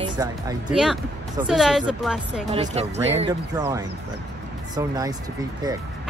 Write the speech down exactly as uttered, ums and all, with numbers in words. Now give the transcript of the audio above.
I, I do. Yeah. So, so that is a, a blessing. Just a random drawing, but so nice to be picked.